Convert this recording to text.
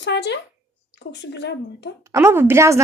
Sadece kokusu güzel bu arada. Ama bu birazdan.